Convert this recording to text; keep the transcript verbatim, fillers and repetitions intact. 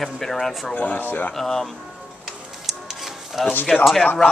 Haven't been around for a while. Yes, yeah. Um, uh, we got Tad I- I-